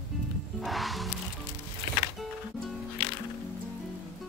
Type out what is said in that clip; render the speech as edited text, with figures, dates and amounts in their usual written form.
(no speech)